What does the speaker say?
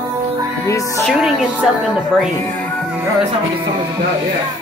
He's shooting himself in the brain. No, that's not what the song is about, yeah.